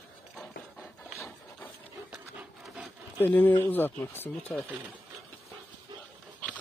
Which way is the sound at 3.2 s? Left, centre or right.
Left.